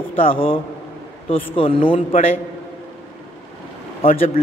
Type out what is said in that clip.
नुक्ता हो तो उसको नून पढ़े, और जब।